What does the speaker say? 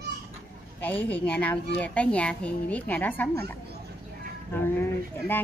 Vậy thì ngày nào về tới nhà thì biết ngày đó sống rồi đó. Còn đang.